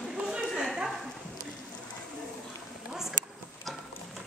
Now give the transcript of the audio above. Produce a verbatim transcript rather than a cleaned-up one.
Ти глузуєш з мене, так? Будь ласка.